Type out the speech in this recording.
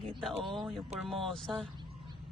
Kita oh, yung Formosa.